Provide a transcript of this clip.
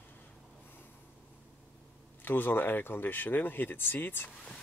Two-zone air conditioning, heated seats.